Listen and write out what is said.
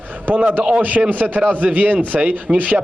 Ponad 800 razy więcej niż